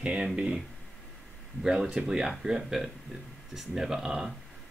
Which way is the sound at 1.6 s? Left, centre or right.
Centre.